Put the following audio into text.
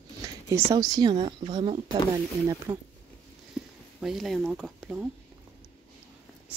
Et ça aussi, il y en a vraiment pas mal. Il y en a plein. Vous voyez, là, il y en a encore plein.